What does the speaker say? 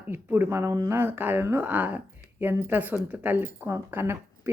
ఇప్పుడు మనం ఉన్న కాలంలో ఎంత సొంత తల్లి కన్న.